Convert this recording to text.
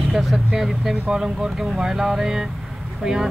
कर सकते हैं जितने भी कॉलम कोर के मोबाइल आ रहे हैं। और यहाँ।